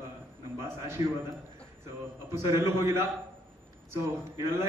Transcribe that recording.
ನಮ್ಮ ಬಾಸ್ ಆಶೀರ್ವಾದ. So Appu sir ಎಲ್ಲೂ ಹೋಗಿಲ್ಲ. ಸೊ ಇವೆಲ್ಲ.